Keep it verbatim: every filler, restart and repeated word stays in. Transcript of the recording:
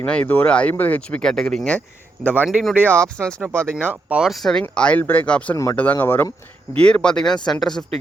இது ஒரு ஐம்பது ஹெச்பி கேட்டகரிங்க. இந்த வண்டியினுடைய ஆப்ஷனல்ஸ்னு பார்த்தீங்கன்னா power steering, oil brake option மட்டும்தாங்க வரும். கியர் பார்த்தீங்கன்னா சென்டர் ஷிஃப்ட்.